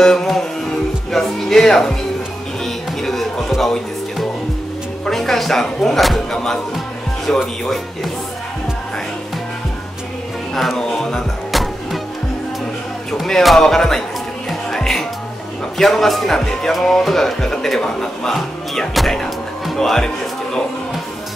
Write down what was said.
もんが好きで見ることが多いんですけど、これに関しては音楽がまず非常に良いです。はい。なんだろう、曲名はわからないんですけどね。はい。まあ、ピアノが好きなんで、ピアノとかがかかってればまあいいやみたいなのはあるんですけど。